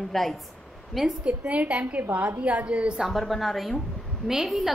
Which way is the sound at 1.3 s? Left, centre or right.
Right.